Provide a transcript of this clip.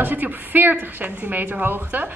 Dan zit hij op 40 centimeter hoogte.